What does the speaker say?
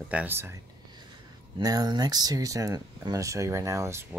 Put that aside. Now, the next series that I'm going to show you right now is